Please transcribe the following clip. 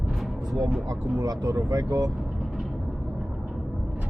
Złomu akumulatorowego.